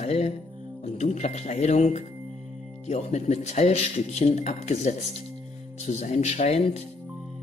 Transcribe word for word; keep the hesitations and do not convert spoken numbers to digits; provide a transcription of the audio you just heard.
Und dunkler Kleidung, die auch mit Metallstückchen abgesetzt zu sein scheint.